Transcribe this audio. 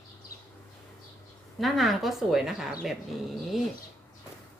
หน้านางก็สวยนะคะ แบบนี้